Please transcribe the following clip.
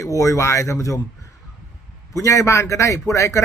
โวยวายท่านผู้ชม ผู้ใหญ่บ้านก็ได้ผู้ใดก็